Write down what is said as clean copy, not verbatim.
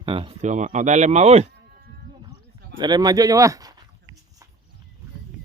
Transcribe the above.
เสือมาเอาได้อะไรมาเอ้ย ได้อะไรมาเยอะจังวะ